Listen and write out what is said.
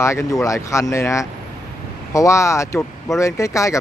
ายกันอยู่หลายคันเลยนะฮะ เพราะว่าจุดบริเวณใกล้ๆกับ